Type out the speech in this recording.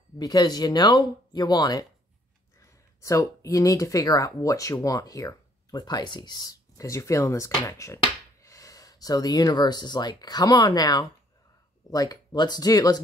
Because you know you want it. So you need to figure out what you want here with Pisces, because you're feeling this connection. So the universe is like, come on now. Like, let's